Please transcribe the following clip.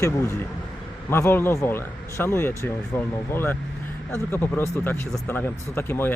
Się budzi. Ma wolną wolę. Szanuję czyjąś wolną wolę. Ja tylko po prostu tak się zastanawiam, to są takie moje